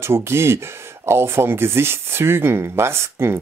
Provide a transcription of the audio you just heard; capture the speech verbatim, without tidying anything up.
Dramaturgie, auch vom Gesichtszügen, Masken.